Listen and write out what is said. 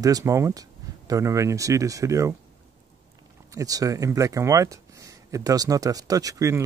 This moment, don't know when you see this video, it's in black and white. It does not have touchscreen.